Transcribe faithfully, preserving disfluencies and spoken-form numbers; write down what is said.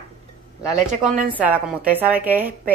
La leche condensada, como usted sabe que es